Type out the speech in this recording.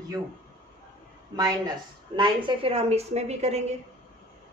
U minus 9 से फिर हम इसमें भी करेंगे।